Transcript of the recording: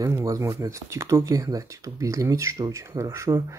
Ну, возможно, это в ТикТоке, да, ТикТок безлимит, что очень хорошо.